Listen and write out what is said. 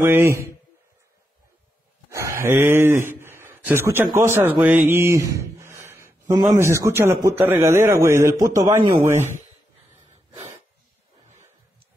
Güey. Se escuchan cosas, güey, y no mames, se escucha la puta regadera, güey, del puto baño, güey.